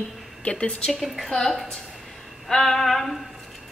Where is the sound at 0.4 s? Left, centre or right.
Left.